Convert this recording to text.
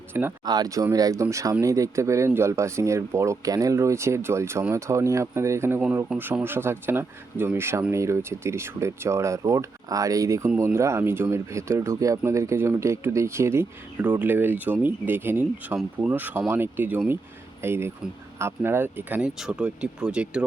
না। আর জমির একদম সামনেই দেখতে পেলেন জল পাসিংয়ের বড় ক্যানেল রয়েছে। জল জমায়েত হওয়া নিয়ে আপনাদের এখানে কোনো রকম সমস্যা থাকছে না। জমির সামনেই রয়েছে 30 ফুটের চওড়া রোড। আর এই দেখুন বন্ধুরা, আমি জমির ভেতরে ঢুকে আপনাদেরকে জমিটা একটু দেখিয়ে দিই। রোড লেভেল জমি দেখে নিন, সম্পূর্ণ সমান একটি জমি। এই দেখুন, আপনারা এখানে ছোট একটি প্রজেক্টেরও।